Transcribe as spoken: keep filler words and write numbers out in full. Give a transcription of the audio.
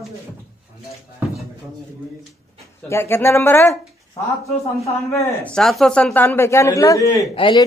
क्या कितना नंबर है? सात सौ संतानवे। सात सौ संतानवे। क्या निकला? L E.